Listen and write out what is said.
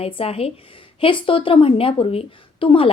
आहे. हे स्तोत्र म्हणण्यापूर्वी तुम्हाला.